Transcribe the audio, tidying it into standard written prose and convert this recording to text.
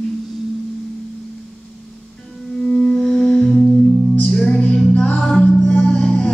Turning our back.